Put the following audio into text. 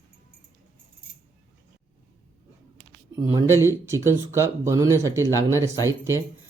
मंडळी, चिकन सुका बनवण्यासाठी लागणारे साहित्य.